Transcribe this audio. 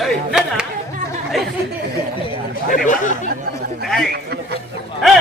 என்னடா? ஏய்.